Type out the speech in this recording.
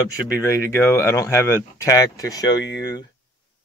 Should be ready to go. I don't have a tach to show you.